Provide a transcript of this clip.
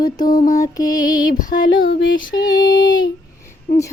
তোমাকেই ভালোবেসে।